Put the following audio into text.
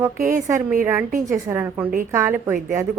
ఒకేసారి మీరు అంటించేసారనుకోండి కాలిపోయిద్ది. అది.